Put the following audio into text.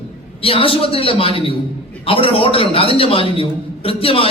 ഈ ആശുപത്രിയിലെ മാലിന്യവും അവിടെ ഒരു ഹോട്ടലുണ്ട്, അതിന്റെ മാലിന്യവും കൃത്യമായി.